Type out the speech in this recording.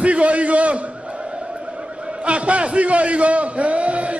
Igo igo. Akpa igo igo.